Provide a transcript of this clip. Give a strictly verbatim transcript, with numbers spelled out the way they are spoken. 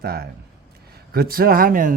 거처하면.